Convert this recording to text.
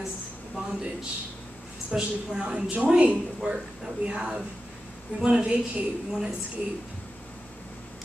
Bondage, especially if we're not enjoying the work that we have. We want to vacate, we want to escape.